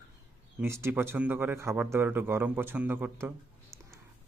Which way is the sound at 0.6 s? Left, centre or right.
Centre.